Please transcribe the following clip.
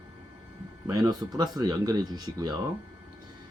마이너스 플러스를 연결해 주시고요.